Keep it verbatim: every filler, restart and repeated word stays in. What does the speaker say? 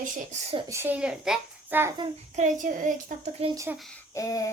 Şey, şeyleri de zaten kraliçe e, kitapta kraliçe e,